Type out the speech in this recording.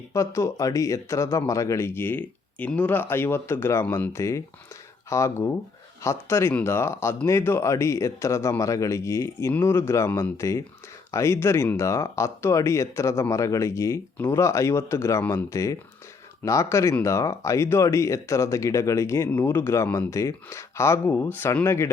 20 ಅಡಿ ಎತ್ತರದ ಮರಗಳಿಗೆ 250 ಗ್ರಾಮಂತೆ ಹಾಗೂ 10ರಿಂದ 15 ಅಡಿ ಎತ್ತರದ ಮರಗಳಿಗೆ 200 ಗ್ರಾಮಂತೆ, 5ರಿಂದ 10 ಅಡಿ ಎತ್ತರದ ಮರಗಳಿಗೆ 150 ಗ್ರಾಮಂತೆ, 4ರಿಂದ 5 ಅಡಿ ಎತ್ತರದ ಗಿಡಗಳಿಗೆ 100 ಗ್ರಾಮಂತೆ ಹಾಗೂ ಸಣ್ಣ ಗಿಡ.